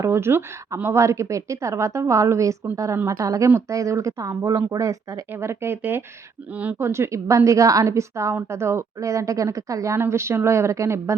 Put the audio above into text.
రోజు అమ్మవారికి పెట్టి తర్వాత వాళ్ళు వేసుకుంటారనమాట. అలాగే ముత్తైదువులకి తాంబూలం కూడా ఇస్తారు. ఎవరికైతే కొంచెం ఇబ్బందిగా అనిపిస్తూ ఉంటుందో, లేదంటే కనుక కళ్యాణం విషయంలో ఎవరికైనా ఇబ్బంది.